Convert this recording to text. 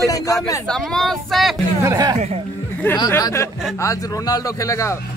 समोसे। आज रोनाल्डो खेलेगा।